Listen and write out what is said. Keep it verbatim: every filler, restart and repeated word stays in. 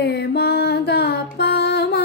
मा गा पा।